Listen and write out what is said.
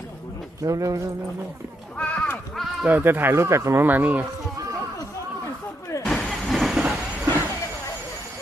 เร็วเร็วเร็วเร็วเร็ว เราจะถ่ายรูปจากตรงนั้นมานี่ไง